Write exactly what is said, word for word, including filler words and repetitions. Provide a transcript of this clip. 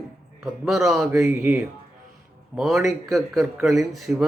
பத்மராகைகி மாணிக்க கற்களின் சிவ.